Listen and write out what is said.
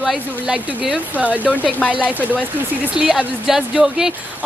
Advice you would like to give? Don't take my life advice too seriously. I was just joking.